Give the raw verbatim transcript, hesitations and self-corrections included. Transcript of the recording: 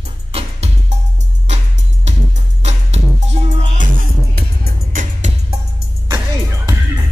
Damn.